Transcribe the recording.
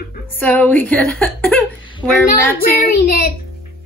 So we could wear matching. Wearing it.